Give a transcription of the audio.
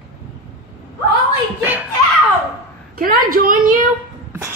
Holly, get down! Can I join you?